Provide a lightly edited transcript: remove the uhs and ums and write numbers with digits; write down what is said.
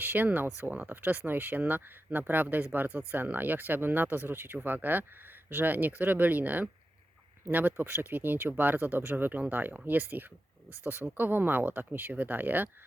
Jesienna odsłona, ta wczesnojesienna, naprawdę jest bardzo cenna. Ja chciałabym na to zwrócić uwagę, że niektóre byliny nawet po przekwitnięciu bardzo dobrze wyglądają. Jest ich stosunkowo mało, tak mi się wydaje.